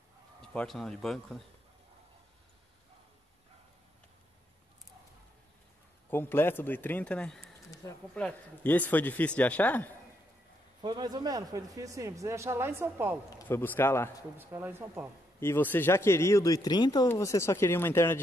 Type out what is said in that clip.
De porta não, de banco, né? Completo do i30, né? Esse é completo. E esse foi difícil de achar? Foi mais ou menos, foi difícil sim. Precisei achar lá em São Paulo. Foi buscar lá? Foi buscar lá em São Paulo. E você já queria o do i30 ou você só queria uma interna de